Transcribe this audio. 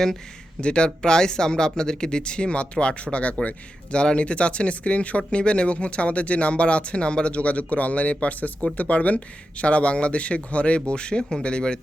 যেটার প্রাইস আমরা আপনাদেরকে দিচ্ছি মাত্র 800 টাকা করে। যারা নিতে চাচ্ছেন স্ক্রিনশট নেবেন এবং হচ্ছে আমাদের যে নাম্বার আছে নাম্বারে যোগাযোগ করে অনলাইনে পারচেস করতে পারবেন। সারা বাংলাদেশে ঘরে বসে হোম ডেলিভারিতে।